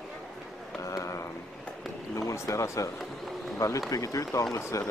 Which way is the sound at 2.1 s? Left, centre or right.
Left.